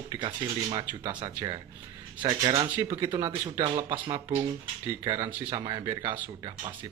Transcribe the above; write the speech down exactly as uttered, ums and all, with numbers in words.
Dikasih lima juta saja. Saya garansi begitu nanti sudah lepas mabung, digaransi sama M B R K sudah pasti.